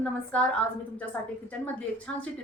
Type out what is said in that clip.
नमस्कार, आज मी तुमच्यासाठी किचनमधली एक छानशी.